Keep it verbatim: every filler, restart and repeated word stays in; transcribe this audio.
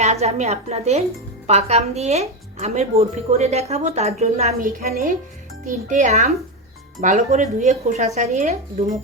আজ আমি আপনাদের পাকাম দিয়ে আমের বরফি করে দেখাবো। তার জন্য আমি এখানে তিনটে আম ভালো করে ধুয়ে খোসা ছাড়িয়ে ডুমো।